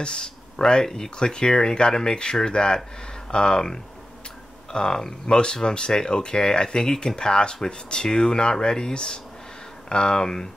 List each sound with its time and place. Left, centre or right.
0.0 s speech: left
0.8 s speech: centre
1.1 s speech: left